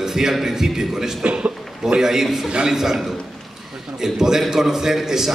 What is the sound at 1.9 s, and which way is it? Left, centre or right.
A man's voice, centre.